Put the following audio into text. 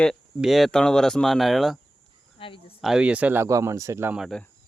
2-3 વર્ષમાં નારિયેળ આવી જશે. આવી જશે, લાગવા માંડશે એટલા માટે.